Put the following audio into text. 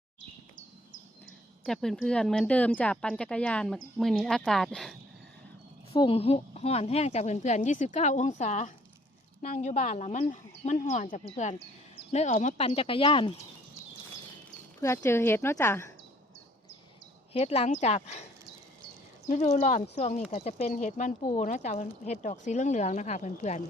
จ้ะเพื่อนๆเหมือนเดิมจ้ะปั่นจักรยานมื้อนี้อากาศ ฝุ่งห่อนแห้งจ้ะเพื่อนๆ29 องศา นั่งอยู่บ้านล่ะมันห่อนจ้ะเพื่อนๆเลยออกมาปั่นจักรยาน เพื่อเจอเห็ดเนาะจ้ะ เห็ดหลังจาก ฤดูร้อนช่วงนี้ก็จะเป็นเห็ดมันปูเนาะจ้ะเห็ดดอกสีเหลืองๆนะคะเพื่อนๆ